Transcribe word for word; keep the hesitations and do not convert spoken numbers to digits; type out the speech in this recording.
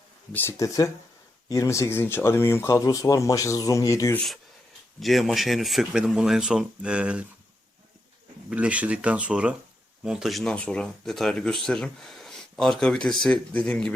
Bisikleti. yirmi sekiz inç alüminyum kadrosu var. Maşası Zoom yedi yüz C maşa, henüz sökmedim bunu, en son e, birleştirdikten sonra, montajından sonra detaylı gösteririm. Arka vitesi dediğim gibi.